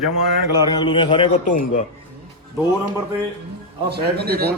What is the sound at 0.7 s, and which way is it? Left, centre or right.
A man's voice, centre.